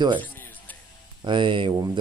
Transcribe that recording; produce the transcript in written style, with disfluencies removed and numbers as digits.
队。哎，我们的。